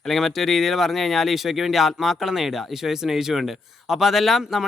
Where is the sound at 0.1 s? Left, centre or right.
Centre.